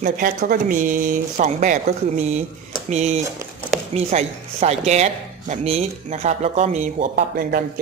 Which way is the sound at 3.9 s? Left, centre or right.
Right.